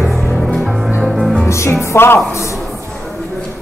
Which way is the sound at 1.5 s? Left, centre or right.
Left.